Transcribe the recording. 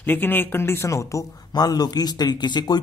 लेकिन एक कंडीशन हो तो मान लो कि इस तरीके से कोई